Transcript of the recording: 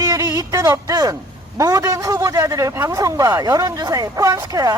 지지율이 있든 없든 모든 후보자들을 방송과 여론조사에 포함시켜야.